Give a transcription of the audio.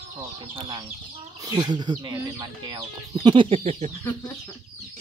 พ่อเป็นฝรั่ง แม่เป็นมันแก้ว